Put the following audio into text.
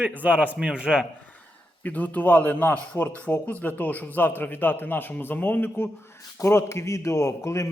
Зараз ми вже підготували наш Ford Focus для того, щоб завтра віддати нашому замовнику. Коротке відео, коли ми.